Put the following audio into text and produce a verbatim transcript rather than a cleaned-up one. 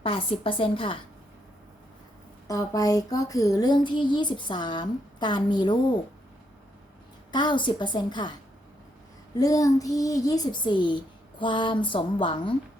แปดสิบเปอร์เซ็นต์ค่ะ ต่อไปก็คือเรื่องที่ ยี่สิบสาม การมีลูก เก้าสิบเปอร์เซ็นต์ค่ะ เรื่องที่ ยี่สิบสี่ ความสมหวัง